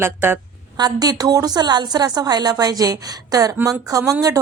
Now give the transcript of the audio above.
लागतात. अगदी थोडंसं लालसर असं व्हायला पाहिजे. तर मग खमंग.